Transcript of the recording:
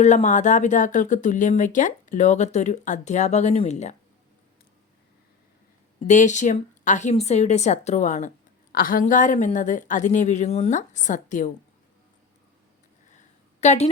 ഉള്ള മാതാപിതാക്കൾക്ക് തുല്യം വയ്ക്കാൻ ലോകത്തൊരു അധ്യാപകനുമില്ല. ദേഷ്യം അഹിംസയുടെ ശത്രുവാണ്. അഹങ്കാരമെന്നത് അതിനെ വിഴുങ്ങുന്ന സത്യവും. കഠിന.